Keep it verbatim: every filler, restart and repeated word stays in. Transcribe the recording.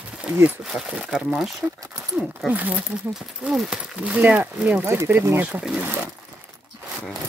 Есть вот такой кармашек. Ну, как Угу, угу. Ну, для мелких предметов. Да.